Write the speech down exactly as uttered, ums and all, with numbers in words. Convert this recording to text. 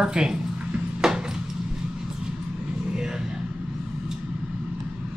Working. And.